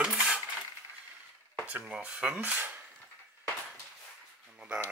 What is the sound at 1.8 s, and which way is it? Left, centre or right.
Speech, centre.